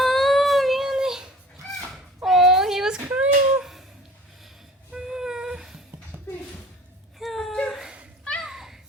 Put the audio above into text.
미안해. Oh, he was crying.